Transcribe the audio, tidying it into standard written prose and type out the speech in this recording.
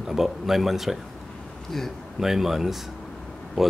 About 9 months, right? Yeah. 9 months.